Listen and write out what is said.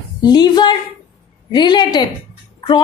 Liver related.